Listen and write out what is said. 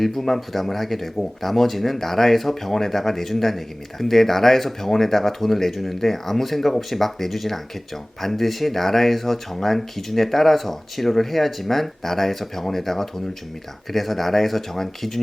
일부만 부담을 하게 되고 나머지는 나라에서 병원에다가 내준다는 얘기입니다. 근데 나라에서 병원에다가 돈을 내주는데 아무 생각 없이 막 내주지는 않겠죠. 반드시 나라에서 정한 기준에 따라서 치료를 해야지만 나라에서 병원에다가 돈을 줍니다. 그래서 나라에서 정한 기준이